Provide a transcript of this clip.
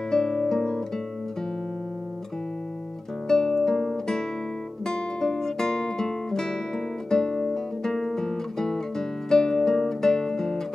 (no speech)